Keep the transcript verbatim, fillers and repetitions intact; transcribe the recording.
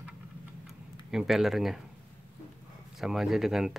Impellernya sama aja dengan.